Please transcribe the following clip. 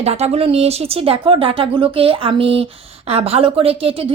ডাটাগুলো নিয়ে এসেছি। দেখো ডাটাগুলোকে আমি ভালো করে কেটে।